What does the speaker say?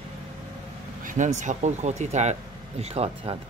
حنا نسحقو ال côté تاع ال quatre هذا.